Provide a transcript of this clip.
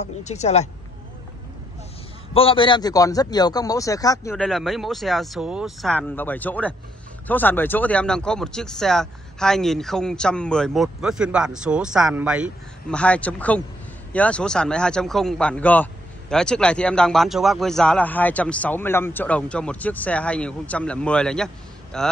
Những chiếc xe này. Vâng ạ, bên em thì còn rất nhiều các mẫu xe khác, như đây là mấy mẫu xe số sàn và 7 chỗ đây. Số sàn 7 chỗ thì em đang có một chiếc xe 2011 với phiên bản số sàn máy 2.0 nhá, số sàn máy 2.0 bản G. Đấy, chiếc này thì em đang bán cho bác với giá là 265 triệu đồng cho một chiếc xe 2010 này nhé.